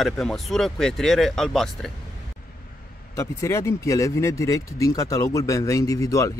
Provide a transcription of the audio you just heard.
Pe măsură cu etriere albastre. Tapiseria din piele vine direct din catalogul BMW individual.